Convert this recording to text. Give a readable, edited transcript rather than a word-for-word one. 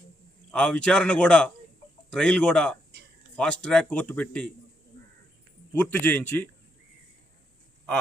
ఆ విచారణ కూడా, ట్రయల్ కూడా fast track court పెట్టి పూర్తి చేయించి.